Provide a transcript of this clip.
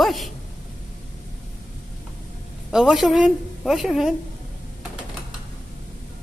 Wash. Oh, wash your hand. Wash your hand.